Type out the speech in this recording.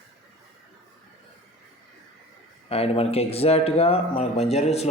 And మనకి ఎగ్జాక్ట్గా మనకు బంజారాహిల్స్లో.